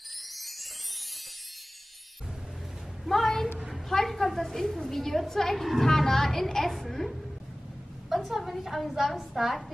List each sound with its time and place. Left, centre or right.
0.4 s music: centre
3.1 s a sound: centre
3.9 s a woman's voice: centre
8.1 s a woman's voice: centre